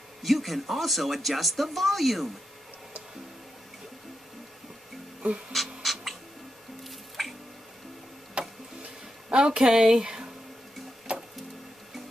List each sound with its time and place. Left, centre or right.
0.2 s speech: centre
5.5 s a sound: centre
6.8 s music: centre
8.4 s a sound: right
9.3 s speech: right
11.1 s music: right